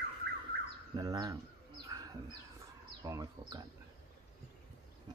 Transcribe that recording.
ด้านล่าง มองไม่โฟกัส